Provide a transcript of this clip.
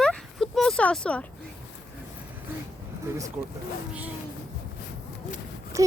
Futbol sahası var. Tenis kortu.